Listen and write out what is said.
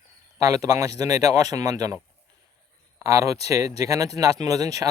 তাহলে তো বাংলাদেশের জন্য এটা অসম্মানজনক। আর হচ্ছে যেখানে হচ্ছে নাজমুল হোসেন।